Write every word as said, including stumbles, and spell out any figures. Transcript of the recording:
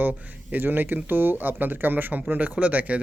এই জন্যই কিন্তু আপনাদেরকে আমরা সম্পূর্ণটা খুলে দেখাই।